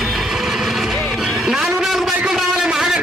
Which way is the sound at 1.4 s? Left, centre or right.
Centre.